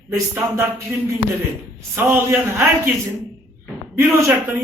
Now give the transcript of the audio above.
Ve standart prim günleri sağlayan herkesin 1 Ocak'tan